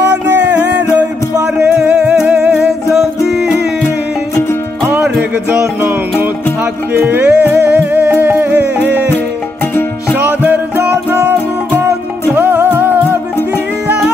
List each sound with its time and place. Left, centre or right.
1.8 s music: centre
2.5 s music: centre
6.9 s music: right
10.2 s music: right
12.4 s music: right